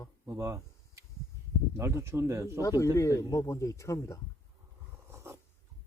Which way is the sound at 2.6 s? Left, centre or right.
Left.